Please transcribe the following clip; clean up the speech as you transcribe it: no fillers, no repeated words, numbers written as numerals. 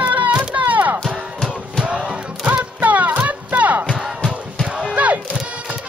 あったあった。